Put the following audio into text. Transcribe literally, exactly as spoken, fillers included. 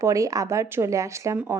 পরে আবার চলে আসলাম।